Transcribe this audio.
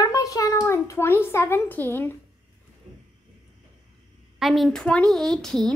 My channel in 2017. I mean 2018.